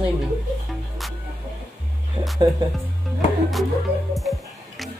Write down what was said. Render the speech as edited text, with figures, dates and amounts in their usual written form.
Maybe.